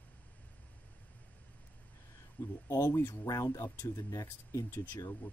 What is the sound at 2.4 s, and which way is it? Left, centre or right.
Speech, left.